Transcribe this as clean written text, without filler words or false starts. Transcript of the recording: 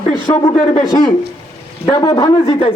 2600 ভোটের বেশি ব্যবধানে জিতাইছে।